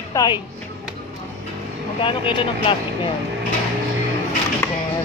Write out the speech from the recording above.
Tay, magkano kilo ng plastic ngayon?